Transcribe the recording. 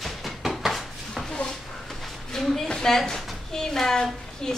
In this match, he met his